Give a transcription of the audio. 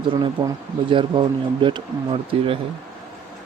મિત્રોને પણ બજાર ભાવની અપડેટ મળતી રહે.